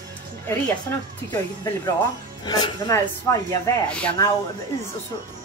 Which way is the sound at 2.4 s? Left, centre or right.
Centre.